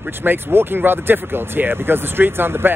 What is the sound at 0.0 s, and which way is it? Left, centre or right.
Speech, right.